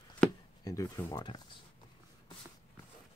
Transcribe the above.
And do two more attacks.